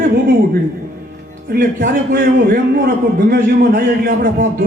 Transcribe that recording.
ભોગવવું પડ્યું. એટલે ક્યારે કોઈ એવો વહેમ ન રાખો, ગંગાજીમાં નાહીએ એટલે આપણા પાપ.